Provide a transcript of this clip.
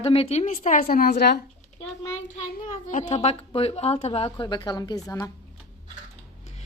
Yardım edeyim mi istersen Azra? Yok, ben kendim hazırlayayım. Al tabağa koy bakalım pizzanı.